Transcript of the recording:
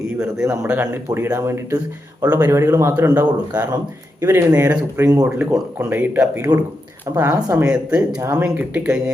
ഈ വെറുതെ നമ്മുടെ കണ്ണിൽ പൊടിയിടാൻ വേണ്ടിയിട്ട് ഉള്ള പരിപാടികൾ മാത്രമേ ഉണ്ടാവുള്ളൂ. കാരണം ഇവരിനി നേരെ സുപ്രീം കോടതിയിൽ കൊണ്ടുപോയിട്ട് അപ്പീൽ കൊടുക്കും. അപ്പോൾ ആ സമയത്ത് ജാമ്യം കിട്ടിക്കഴിഞ്ഞ്.